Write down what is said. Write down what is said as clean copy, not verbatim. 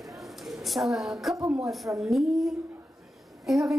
So a couple more from me. You have